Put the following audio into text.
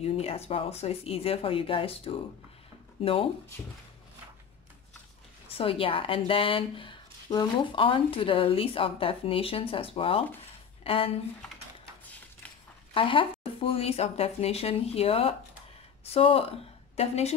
unit as well, so it's easier for you guys to know. So yeah, and then we'll move on to the list of definitions as well. And I have the full list of definition here. So definition.